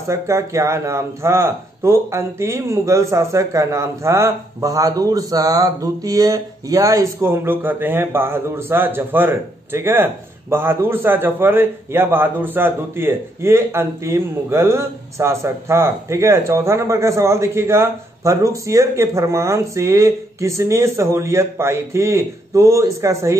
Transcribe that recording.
शासक का क्या नाम था? तो अंतिम मुगल शासक का नाम था बहादुर शाह द्वितीय, या इसको हम लोग कहते हैं बहादुर शाह जफर। ठीक है, बहादुर शाह जफर या बहादुर शाह द्वितीय, ये अंतिम मुगल शासक था। ठीक है, चौथा नंबर का सवाल देखिएगा, फर्रुखसियर के फरमान से किसने सहूलियत पाई थी? तो इसका सही